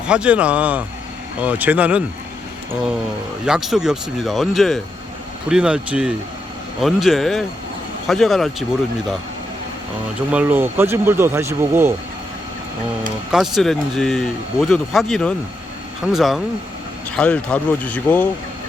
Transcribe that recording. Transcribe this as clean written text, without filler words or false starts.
화재나 재난은 약속이 없습니다. 언제 불이 날지 언제 화재가 날지 모릅니다. 정말로 꺼진 불도 다시 보고 가스레인지 모든 화기는 항상 잘 다루어 주시고.